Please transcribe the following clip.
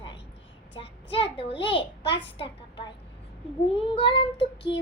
যাত্রা দলে 5 টাকা পায়। গঙ্গারাম তো।